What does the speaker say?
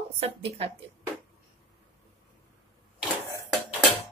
सब दिखाती हूँ।